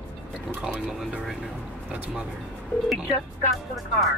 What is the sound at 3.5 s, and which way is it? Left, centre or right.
Speech, centre.